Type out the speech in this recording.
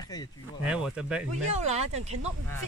来我的 bag 里面。不要啦，讲 cannot fit。